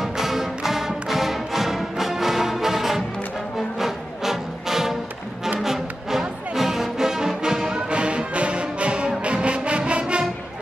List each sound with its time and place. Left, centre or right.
0.0 s music: centre; by 10.2 s right